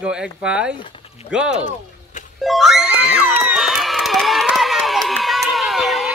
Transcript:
Go, egg pie. Go!